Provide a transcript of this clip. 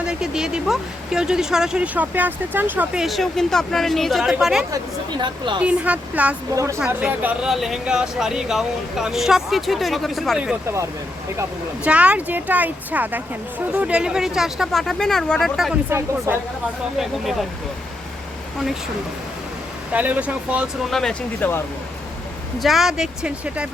আপনাদেরকে দিয়ে দিব। কেউ যদি সরাসরি শপে আসতে চান, শপে এসেও কিন্তু আপনারা নিয়ে যেতে পারেন। থাকতেছে 3 হাত প্লাস। 3 হাত প্লাস বহর থাকবে। গাররা, লেহেঙ্গা, শাড়ি, গাউন, কামিজ সবকিছুই তৈরি করতে পারবেন। সবকিছু তৈরি করতে পারবেন এই কাপড়গুলো। যার যেটা ইচ্ছা দেখেন, শুধু ডেলিভারি চার্জটা পাঠাবেন আর অর্ডারটা কনফার্ম করবেন। সব একদম নেটার ভিতর। অনেক সুন্দর। তাহলে এগুলোর সঙ্গে ফলস রোনা ম্যাচিং দিতে পারবো। যা দেখছেন সেটাই।